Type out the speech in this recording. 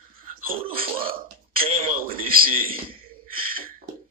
Who the fuck came up with this shit?